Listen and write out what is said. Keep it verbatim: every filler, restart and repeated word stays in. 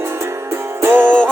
โอ้.